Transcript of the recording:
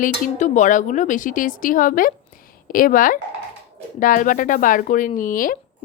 কিন্তু বড়াগুলো বেশি টেস্টি হবে। এবার ডাল বাটাটা বার করে নিয়ে।